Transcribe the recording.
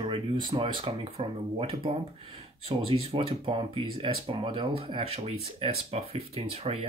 Reduce noise coming from a water pump. So this water pump is ESPA model. Actually, it's ESPA 153.